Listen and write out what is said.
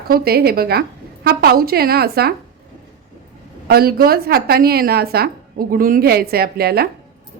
दाखवते. हे बघा, हा पाऊच आहे ना असा अलगज हाताने आहे ना असा उघडून घ्यायचा आहे आपल्याला.